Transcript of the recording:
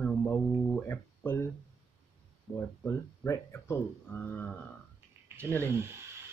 Memang bau apple. Bau apple, red apple. Macam mana, Lin?